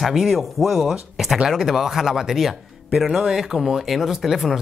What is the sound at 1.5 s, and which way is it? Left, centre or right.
Speech, centre.